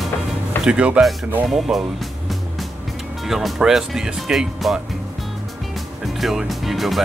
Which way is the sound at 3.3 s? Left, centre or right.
Centre.